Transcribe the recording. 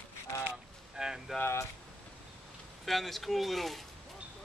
And found this cool little